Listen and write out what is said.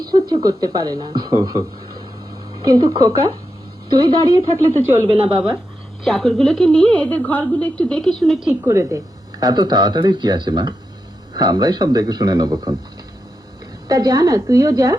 সহ্য করতে পারে না। কিন্তু খোকা, তুই দাঁড়িয়ে থাকলে তো চলবে না বাবা। চাকরগুলোকে নিয়ে এদের ঘরগুলো একটু দেখে শুনে ঠিক করে দে। এত তাড়াতাড়ি কি আছে মা, আমরাই সব দেখে শুনে নেবক্ষণ। তা যা না, তুইও যা।